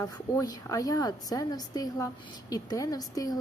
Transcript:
Ой, а я це не встигла, і те не встигла.